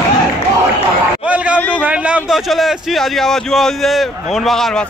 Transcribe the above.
Welcome to fandom. তো চলে এসেছি আজকে আবার যুবভারতীতে মোহনবাগান।